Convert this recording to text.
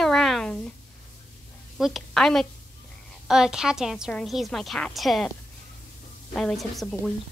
Around. Look, I'm a cat dancer and he's my cat Tip. By the way, Tip's a boy.